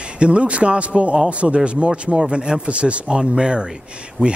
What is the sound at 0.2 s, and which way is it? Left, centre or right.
A man's voice, right.